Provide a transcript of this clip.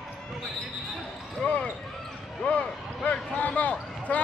Good. Good. Hey, time out. Time.